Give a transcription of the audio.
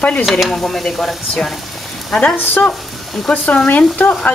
Poi li useremo come decorazione. Adesso, in questo momento,